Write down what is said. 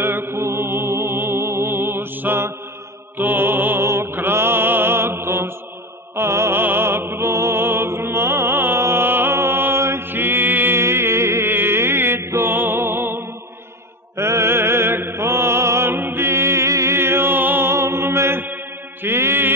Έχουσα το κράτος απροσμάχητον, εκ παντίον με.